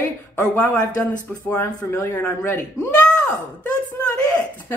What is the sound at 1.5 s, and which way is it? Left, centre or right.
Speech, left.